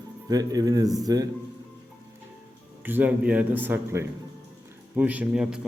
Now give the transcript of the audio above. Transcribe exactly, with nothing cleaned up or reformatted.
ve evinizde güzel bir yerde saklayın. Bu işlemi yaptıktan